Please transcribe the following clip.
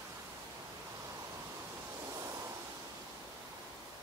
(no speech)